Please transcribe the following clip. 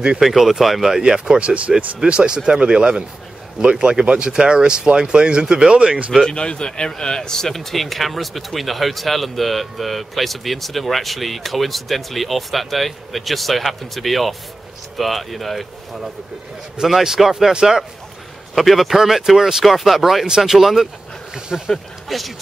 Do think all the time that, yeah, of course, it's just like September the 11th. Looked like a bunch of terrorists flying planes into buildings. But did you know that 17 cameras between the hotel and the place of the incident were actually coincidentally off that day? They just so happened to be off. But, you know. I love the picture. There's a nice scarf there, sir. Hope you have a permit to wear a scarf that bright in central London. Yes, you.